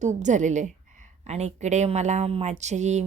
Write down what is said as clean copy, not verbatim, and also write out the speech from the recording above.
तूप झालेलं आहे. आणि इकडे मला माझी.